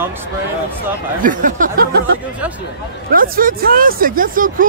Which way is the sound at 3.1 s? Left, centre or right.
Right.